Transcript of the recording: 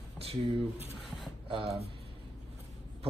To put